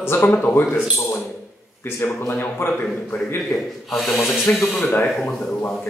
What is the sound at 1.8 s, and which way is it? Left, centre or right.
Speech, left.